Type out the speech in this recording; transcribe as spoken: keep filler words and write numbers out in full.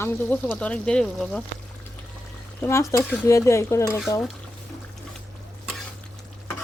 আমি তো গোসল করতে অনেক দেরি হবে বাবা, তুমি আস্তে আস্তে ধুয়ে ধুয়ে করে তাও।